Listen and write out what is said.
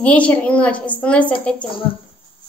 Вечер и ночь, и становится опять темно.